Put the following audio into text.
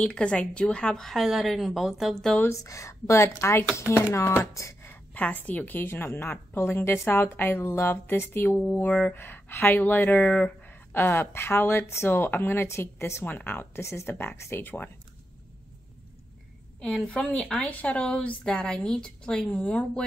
Because I do have highlighter in both of those, but I cannot pass the occasion of not pulling this out. I love this Dior highlighter palette, so I'm gonna take this one out. This is the Backstage one. And from the eyeshadows that I need to play more with,